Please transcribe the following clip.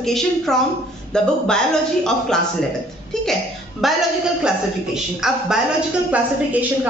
From the book biology of class 11th। ठीक है, biological classification. अब बायोलॉजिकल classification का